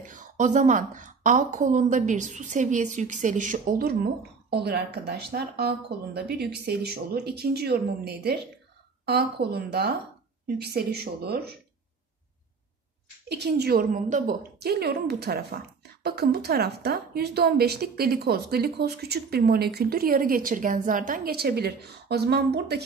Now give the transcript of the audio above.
O zaman A kolunda bir su seviyesi yükselişi olur mu? Olur arkadaşlar. A kolunda bir yükseliş olur. İkinci yorumum nedir? A kolunda yükseliş olur. İkinci yorumum da bu. Geliyorum bu tarafa. Bakın bu tarafta %15'lik glikoz. Glikoz küçük bir moleküldür. Yarı geçirgen zardan geçebilir. O zaman buradaki